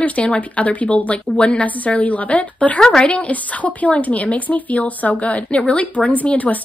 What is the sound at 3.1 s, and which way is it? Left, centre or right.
Speech, left.